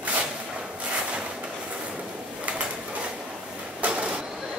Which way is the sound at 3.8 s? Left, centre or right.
Right.